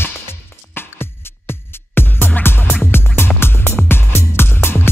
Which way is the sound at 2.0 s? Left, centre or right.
Left.